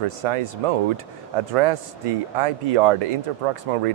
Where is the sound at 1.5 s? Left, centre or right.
Right.